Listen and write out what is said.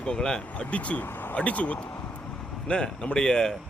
வச்சுக்கோங்களேன், அடிச்சு அடிச்சு ஊற்று. என்ன நம்முடைய